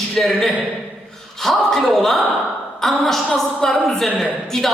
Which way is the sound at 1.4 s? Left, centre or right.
Centre.